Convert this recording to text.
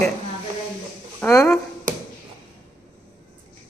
ஆ.